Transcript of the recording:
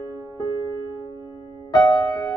(no speech)